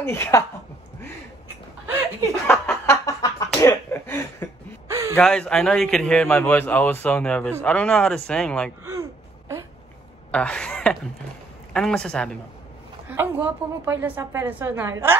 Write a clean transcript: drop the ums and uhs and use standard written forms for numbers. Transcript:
Ikaw. Guys, I know you could hear in my voice. I was so nervous. I don't know how to sing. Like, anong masasabi mo? Ang gwapo mo pala sa personal.